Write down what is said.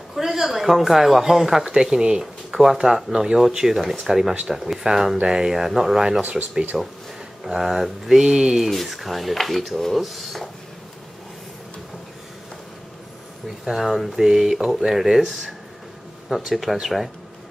今回は本格的にクワタの幼虫が見つかりました。We found a, not rhinoceros beetle, these kind of beetles. We found the, oh, there it is. Not too close, Ray.